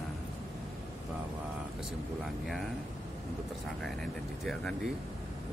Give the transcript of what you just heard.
Bahwa kesimpulannya untuk tersangka NN dan JJ akan di.